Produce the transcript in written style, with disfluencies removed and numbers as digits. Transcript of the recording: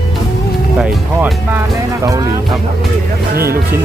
ไก่ทอดเกาหลีครับ นี่ลูกชิ้น